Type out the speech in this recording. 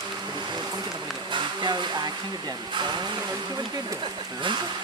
പൊളിക്കണ്ട പൊളിക്കാം, എനിക്ക് ആക്ഷൻ കിട്ടിയാൽ മതി. വലിക്ക് വലിക്ക് വലിക്ക്.